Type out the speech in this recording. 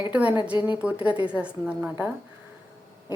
Negative ఎనర్జీని పూర్తిగా తీసేస్తుంది అనమాట.